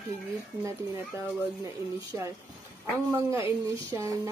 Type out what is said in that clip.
Higit na tinatawag na inisyal. Ang mga inisyal.